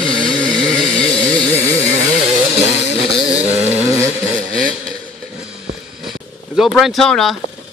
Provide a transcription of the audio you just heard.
There's old Brentona.